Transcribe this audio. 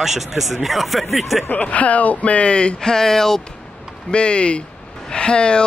Josh just pisses me off every day. Help me, help me, help.